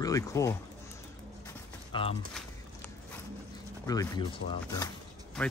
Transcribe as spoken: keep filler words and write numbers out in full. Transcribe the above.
Really cool. Um, really beautiful out there. Right.